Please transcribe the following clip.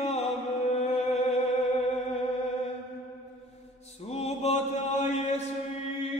Subota je.